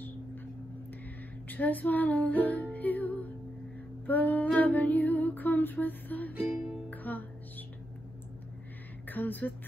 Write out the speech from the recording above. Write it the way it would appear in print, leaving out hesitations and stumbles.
Just wanna love you, but loving you comes with a cost. Comes with